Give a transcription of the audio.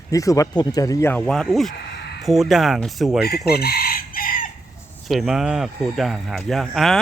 นี่คือวัดพรหมจริยาวาสอุ้ยโพด่างสวยทุกคน สวยมากโพด่างหายาก